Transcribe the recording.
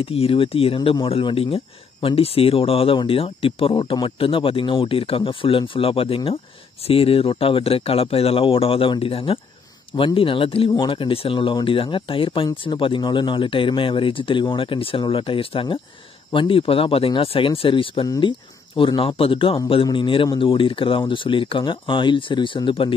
22 model வண்டிங்க. வண்டி சேரோடாத வண்டி தான். டிப்பர் ஓட்டம் மட்டும்தான் பார்த்தீங்கன்னா ஓட்டியிருக்காங்க. ஃபுல் அண்ட் ஃபுல்லாக பார்த்தீங்கன்னா சேறு, ரொட்டாவெட்ரு, கலப்பை இதெல்லாம் ஓடாத வண்டி தாங்க. வண்டி நல்லா தெளிவான கண்டிஷனில் உள்ள வண்டி தாங்க. டயர் பாயிண்ட்ஸ்னு பார்த்தீங்கன்னாலும் 4 டயருமே ஆவரேஜ் தெளிவான கண்டிஷனில் உள்ள டயர்ஸ் தாங்க. வண்டி இப்போ தான் பார்த்தீங்கன்னா செகண்ட் சர்வீஸ் பண்ணி ஒரு 40 to 50 மணி நேரம் வந்து ஓடி இருக்கிறதா வந்து சொல்லியிருக்காங்க. ஆயில் சர்வீஸ் வந்து பண்ணி.